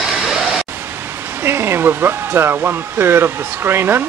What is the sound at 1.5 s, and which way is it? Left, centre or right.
Speech, right.